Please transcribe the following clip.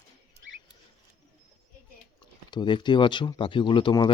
তো দেখতেই পাচ্ছ পাখিগুলো তোমাদের।